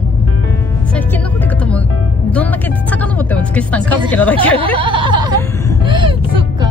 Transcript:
最近のことか多分どんだけ遡ってもつけてたん和樹らだけ。そっか。